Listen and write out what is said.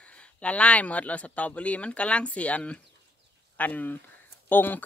ละลายหมดแล้ว สตรอเบอรี่มันกำลังสิป่ง